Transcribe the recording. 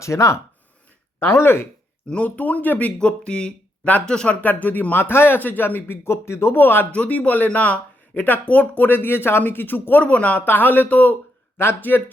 না। তাহলে নতুন যে বিজ্ঞপ্তি, রাজ্য সরকার যদি মাথায় আসে যে আমি বিজ্ঞপ্তি দেবো, আর যদি বলে না এটা কোর্ট করে দিয়েছে আমি কিছু করব না, তাহলে তো রাজ্যের